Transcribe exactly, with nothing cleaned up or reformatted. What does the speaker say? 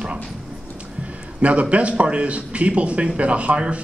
From. Now, the best part is people think that a higher